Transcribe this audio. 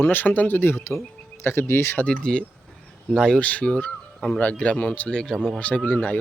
কন্যা সন্তান যদি হতো তাকে বিয়ে শাদী দিয়ে নায়র শিওর, আমরা গ্রাম অঞ্চলে গ্রাম্য ভাষায় বলি নায়র।